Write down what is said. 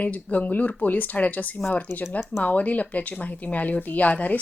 आणि गंगलूर पोलीस ठाण्याच्या सीमावर्ती जंगलात माओवादी लपल्याची माहिती मिळाली होती. या आधारे.